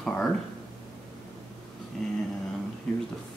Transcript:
Card. And here's the